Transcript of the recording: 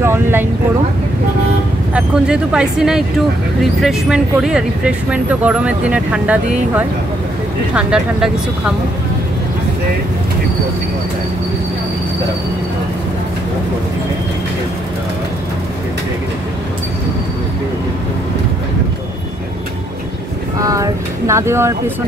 Online করুন। এখন যেহেতু পাইছি না, একটু রিফ্রেশমেন্ট করি। আর রিফ্রেশমেন্ট তো গরমের দিনে ঠান্ডা দিয়েই হয়, একটু ঠান্ডা ঠান্ডা কিছু খামো। আর না দেওয়ার পেছনে।